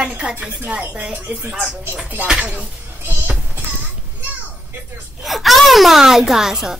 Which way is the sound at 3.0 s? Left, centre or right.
Right.